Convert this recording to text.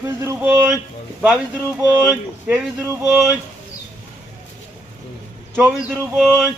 21 रुपये, 22 रुपये, 23 रुपये, 24 रुपये.